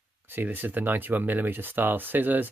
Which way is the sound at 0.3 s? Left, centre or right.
Right.